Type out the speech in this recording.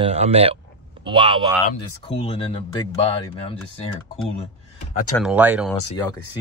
I'm at Wawa. I'm just cooling in the big body, man. I'm just sitting here cooling. I turned the light on so y'all can see.